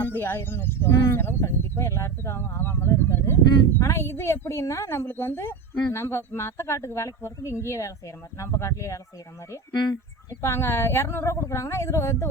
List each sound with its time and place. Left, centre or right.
0.0 s speech: left